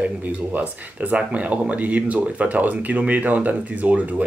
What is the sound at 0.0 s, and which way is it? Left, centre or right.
Speech, centre.